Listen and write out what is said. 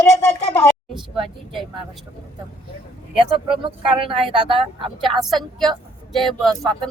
मर्यादाच्या बाहेर. शिवाजी जय महाराष्ट्र प्रथम. याचं प्रमुख कारण आहे दादा, आमच्या असंख्य जे स्वातंत्र्य.